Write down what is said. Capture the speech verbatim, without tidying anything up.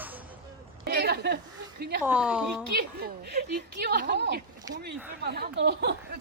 그냥 와. 이끼 이끼와 함께. 곰이 있을 만한.